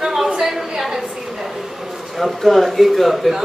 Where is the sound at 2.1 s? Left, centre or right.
Centre.